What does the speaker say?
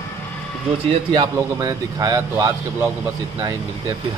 जो चीज़ें थी आप लोगों को मैंने दिखाया। तो आज के ब्लॉग में बस इतना ही, मिलते हैं फिर।